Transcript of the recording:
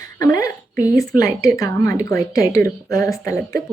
നമ്മൾ പീസ്ഫുള്ളായിട്ട് കാമായിട്ട് ക്വയറ്റായിട്ട് ഒരു സ്ഥലത്ത്.